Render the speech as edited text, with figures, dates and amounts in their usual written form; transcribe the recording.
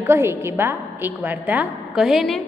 કહે કે બા, એક વાર્તા કહે ને.